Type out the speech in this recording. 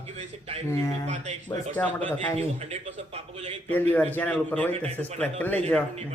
ને બસ કહેવા માટે તો કાંઈ નહીં. પહેલી વાર ચેનલ ઉપર હોય તો સબસ્ક્રાઈબ કરી લેજો.